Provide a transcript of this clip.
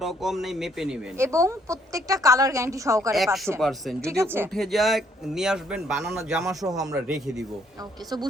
কম নেই, মেপে নেবেন। এবং প্রত্যেকটা কালার গ্যারান্টি সহকারে পাচ্ছেন। 100%। যদি উঠে যায় নিয়ে আসবেন, বানানো জামা সহ আমরা রেখে দিব। ওকে, সো।